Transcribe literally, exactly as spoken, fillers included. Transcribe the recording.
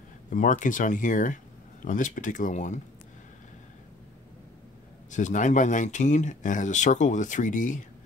The markings on here, on this particular one, says nine by nineteen and has a circle with a three D.